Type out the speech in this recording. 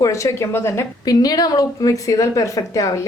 കുഴച്ച് വെക്കുമ്പോൾ തന്നെ പിന്നീട് നമ്മൾ ഉപ്പ് മിക്സ് ചെയ്താൽ പെർഫെക്റ്റ് ആവില്ല.